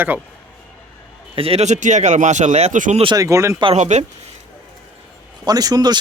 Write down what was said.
দেখাও, এই যে এটা হচ্ছে টিয়া কালার, মাশাআল্লাহ এত সুন্দর শাড়ি, গোল্ডেন পার হবে, অনেক সুন্দর।